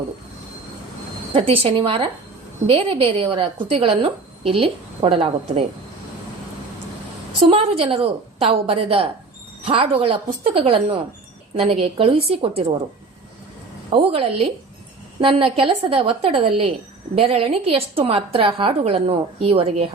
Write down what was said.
ಪ್ರತಿ ಶನಿವಾರ ಬೇರೆ ಬೇರೆಯವರ ಕೃತಿಗಳನ್ನು ಇಲ್ಲಿ ಕೊಡಲಾಗುತ್ತದೆ. ಸುಮಾರು ಜನರು ತಾವು ಬರೆದ ಹಾಡುಗಳ ಪುಸ್ತಕಗಳನ್ನು ನನಗೆ ಕಳುಹಿಸಿಕೊಟ್ಟಿರುವರು. ಅವುಗಳಲ್ಲಿ ನನ್ನ ಕೆಲಸದ ಒತ್ತಡದಲ್ಲಿ ಬೆರಳೆಣಿಕೆಯಷ್ಟು ಮಾತ್ರ ಹಾಡುಗಳನ್ನು ಈವರೆಗೆ.